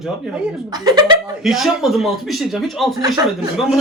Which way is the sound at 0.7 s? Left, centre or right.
Centre.